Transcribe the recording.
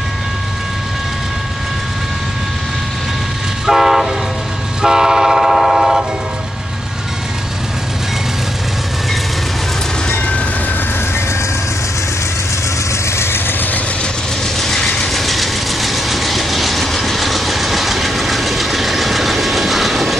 (no speech)